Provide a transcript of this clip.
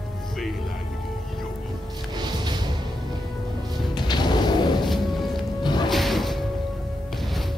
Wehleidige Jungen.